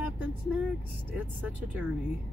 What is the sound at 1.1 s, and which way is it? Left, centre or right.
Speech, centre.